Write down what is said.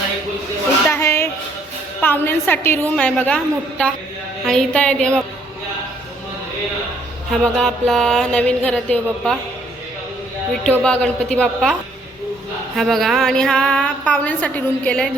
इथं आहे पाहुण्यांसाठी रूम आहे बघा मोठा. आणि इथं आहे देव. हा बघा आपला नवीन घरात देवबाप्पा, विठोबा, गणपती बाप्पा. हा बघा, आणि हा पाहुण्यांसाठी रूम केलाय.